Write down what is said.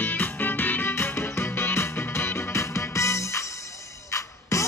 (no speech)